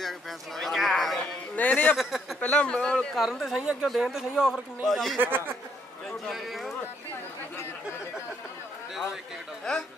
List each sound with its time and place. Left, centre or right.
0.6 s speech: centre
1.6 s speech: centre
2.0 s speech: centre
2.4 s a man's voice: centre
3.2 s speech: centre
5.2 s speech: right
6.2 s speech: centre
9.7 s a man's voice: centre